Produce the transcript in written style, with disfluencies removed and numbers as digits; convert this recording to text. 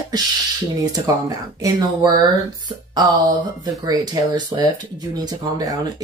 She needs to calm down. In the words of the great Taylor Swift, you need to calm down.